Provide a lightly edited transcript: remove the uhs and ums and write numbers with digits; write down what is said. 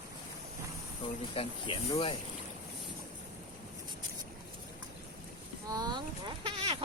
โอ้มีการเขียนด้วย ของ